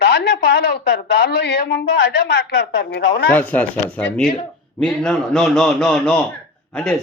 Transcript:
దాన్నే ఫాలో అవుతారు. దానిలో ఏముందో అదే మాట్లాడతారు మీరు, అవునా? Sir sir sir sir, మీరు no no no no no అంటే.